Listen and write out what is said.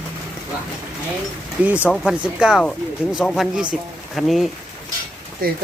ปี 2019 ถึง 2020 คันนี้